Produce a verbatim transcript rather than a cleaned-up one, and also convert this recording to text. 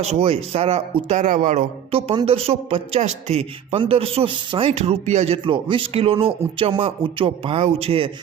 હોય સારા ઉતારાવાળો તો પંદરસો પચાસથી પંદરસો સાઠ રૂપિયા જેટલો વીસ કિલોનો ઊંચામાં ઊંચો ભાવ છે.